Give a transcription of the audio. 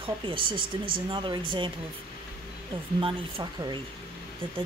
Copier system is another example of money fuckery that they